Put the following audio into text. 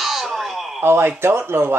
Oh, I don't know why.